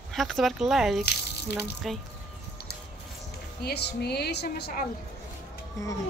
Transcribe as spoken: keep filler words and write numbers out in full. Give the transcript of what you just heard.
حق تبارك الله عليك، ولا نقي. هي الشميشه ما شاء الله.